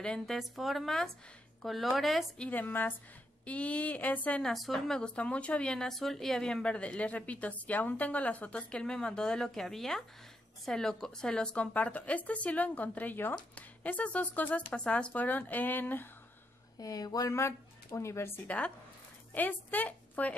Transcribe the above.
Diferentes formas, colores y demás. Y ese en azul me gustó mucho, había en azul y había en verde. Les repito, si aún tengo las fotos que él me mandó de lo que había, se los comparto. Este sí lo encontré yo. Estas dos cosas pasadas fueron en Walmart Universidad. Este fue